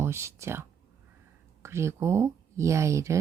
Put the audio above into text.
나오시죠. 그리고 이 아이를